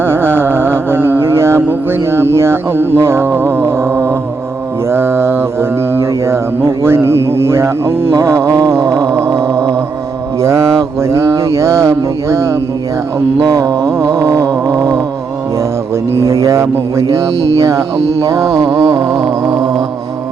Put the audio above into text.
غني يا مغني يا الله، يا غني يا مغني يا الله، يا غني يا مغني يا الله، يا غني يا مغني يا الله.